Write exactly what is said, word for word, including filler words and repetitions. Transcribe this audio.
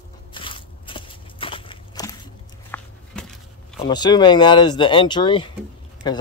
I'm assuming that is the entry, because